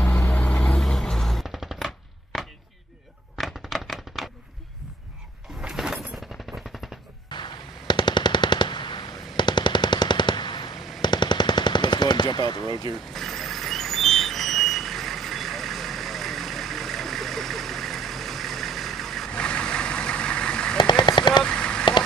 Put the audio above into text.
Let's go ahead and jump out the road here. And next up,